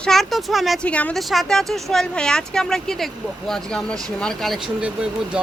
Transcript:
সার্থ ছোঁয়া ম্যাচিং। আমাদের সাথে আছে সোহেল ভাই। আজকে আমরা কি দেখবো? তো আজকে আমরা সীমার কালেকশন দেখবো এবং।